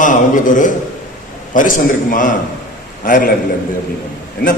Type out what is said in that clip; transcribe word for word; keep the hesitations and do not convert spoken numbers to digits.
உங்களுக்கு ஒரு பரிசு வந்திருக்குமா அயர்லாந்துல இருந்து அப்படின்னு. என்ன?